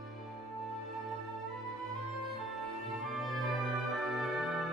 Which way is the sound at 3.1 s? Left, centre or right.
Centre.